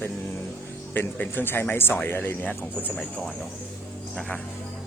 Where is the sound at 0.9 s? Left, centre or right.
Left.